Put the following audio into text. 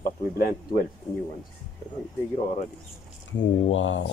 But we plant 12 new ones. So they grow already. Wow.